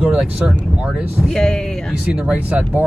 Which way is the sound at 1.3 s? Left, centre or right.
Centre.